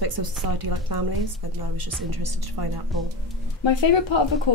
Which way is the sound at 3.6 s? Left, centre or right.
Left.